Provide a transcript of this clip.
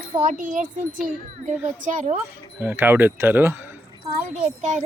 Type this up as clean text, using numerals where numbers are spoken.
40 years నుంచి ఇక్కడికి వచ్చారు. కావిడి ఎత్తారు. కావిడి ఎత్తారు.